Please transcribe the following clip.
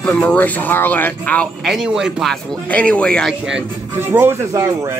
Marissa Harlett out any way possible, any way I can. Because roses are red.